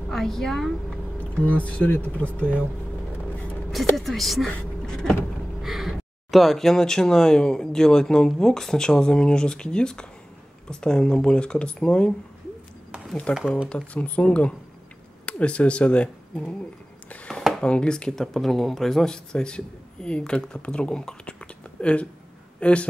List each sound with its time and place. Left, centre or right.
0.1 s speech: centre
1.3 s speech: left
3.9 s a woman's voice: centre
5.6 s speech: centre; by 12.1 s left
13.3 s speech: centre
13.9 s speech: left
17.6 s speech: centre